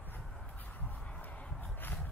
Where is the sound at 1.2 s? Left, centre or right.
Left.